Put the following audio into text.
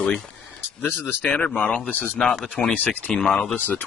This is the standard model. This is not the 2016 model. This is the